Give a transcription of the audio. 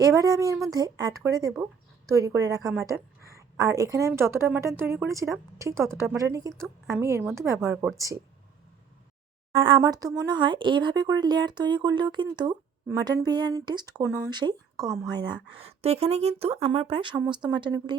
এবারে আমি এর মধ্যে অ্যাড করে দেব তৈরি করে রাখা মাটন। আর এখানে আমি যতটা মাটন তৈরি করেছিলাম ঠিক ততটা মাটনই কিন্তু আমি এর মধ্যে ব্যবহার করছি। আর আমার তো মনে হয় এইভাবে করে লেয়ার তৈরি করলেও কিন্তু মাটন বিরিয়ানির টেস্ট কোনো অংশেই কম হয় না। তো এখানে কিন্তু আমার প্রায় সমস্ত মাটনগুলি।